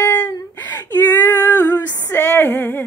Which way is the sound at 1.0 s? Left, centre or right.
Left.